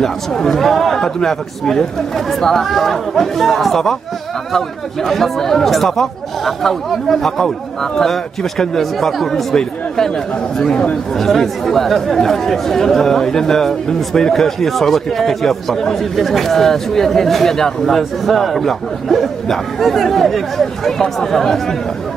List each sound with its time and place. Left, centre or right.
0.0 s speech: centre
11.1 s speech: centre